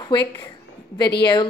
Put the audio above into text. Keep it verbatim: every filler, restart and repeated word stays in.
Quick video.